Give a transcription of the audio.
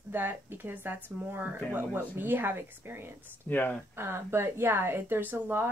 That because that's more what we have experienced. Yeah. But yeah, there's a lot.